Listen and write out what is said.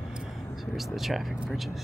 So here's the traffic bridges.